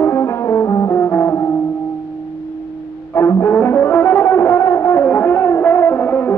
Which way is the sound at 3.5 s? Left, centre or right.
Left.